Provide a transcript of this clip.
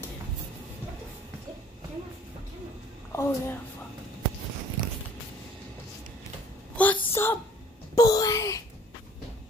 Oh yeah, fuck. What's up, boy?